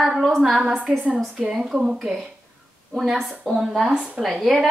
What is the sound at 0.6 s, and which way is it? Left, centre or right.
A woman's voice, right.